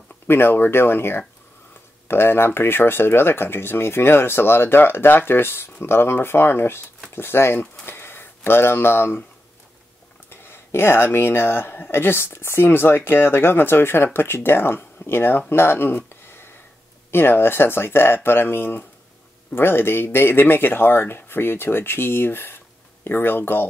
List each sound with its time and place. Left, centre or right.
0.3 s speech: left
7.8 s a sound: left
10.3 s speech: left